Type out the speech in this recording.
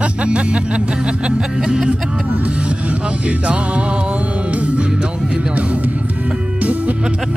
Honky donk, donkey donk.